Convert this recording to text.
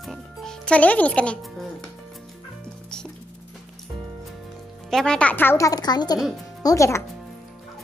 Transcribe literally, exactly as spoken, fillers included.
छोले भी फिनिश करने हैं। अच्छा, फिर अपना ठा उठा के खाओ नीचे। हूँ क्या था?